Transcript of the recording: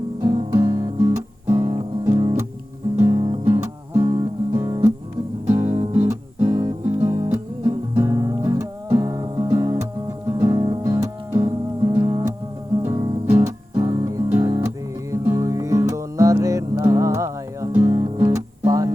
আমি থাকতে লইল না রে নায়া।